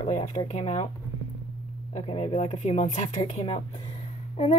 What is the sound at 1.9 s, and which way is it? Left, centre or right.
A woman's voice, left.